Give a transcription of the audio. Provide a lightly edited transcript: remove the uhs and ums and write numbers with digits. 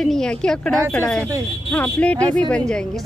नहीं है कि अकड़ा अकड़ा है। हाँ, प्लेटें भी बन जाएंगी।